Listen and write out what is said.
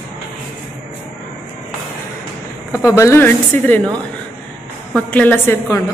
ಪಾಪ ಬಲೂನ್ ಅಂಟಿಸಿದ್ರೇನೋ ಮಕ್ಕಳೆಲ್ಲ ಸೇರಿಕೊಂಡು.